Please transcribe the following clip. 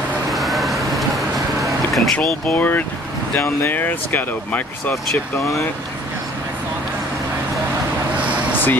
The control board down there, it's got a Microsoft chip on it. See.